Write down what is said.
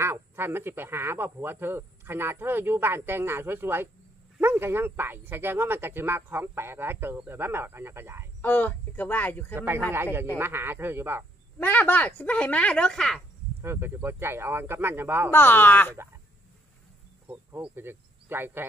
อ้าว ท่านมันสิไปหาบ่ผัวเธอ ขนาดเธออยู่บ้านแต่งหน้าสวยๆ มันก็ยังไป แสดงว่ามันก็สิมักของแปลกหลายเติบ แบบว่าแบบอันนั้นก็ได้ เออ ก็ว่าอยู่ จะไปทางไหนเดี๋ยวนี้ มาหาเธออยู่บ่ มาบ่ สิไปให้มาเด้อค่ะ เธอก็จะบ่ใจอ่อนกับมันนะบ่ บ่ โพดโพก็จะใจแข็